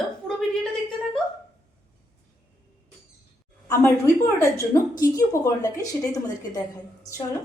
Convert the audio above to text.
পুরো ভিডিওটা দেখতে থাকো। আমার রুই পরোটার জন্য কি কি উপকরণ লাগে সেটাই তোমাদেরকে দেখাই, চলো।